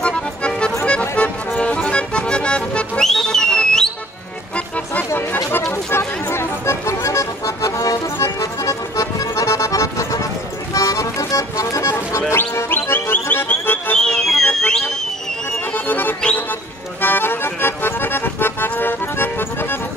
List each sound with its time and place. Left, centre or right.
0.0 s music: centre
5.7 s music: left
14.0 s music: centre
15.7 s music: left
17.0 s accordion: left